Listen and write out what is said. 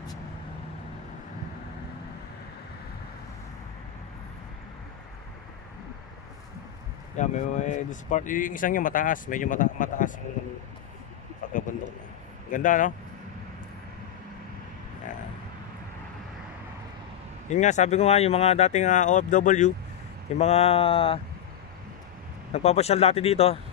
Yeah, may this part, yung isang niya mataas, medyo mataas yung pagkabundok niya. Ganda, no? Yan. Yun nga, sabi ko nga, yung mga dating OFW, yung mga nagpapasyal dati dito.